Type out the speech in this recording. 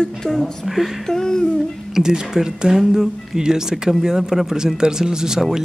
Está despertando. Despertando y ya está cambiada para presentárselo a sus abuelitos.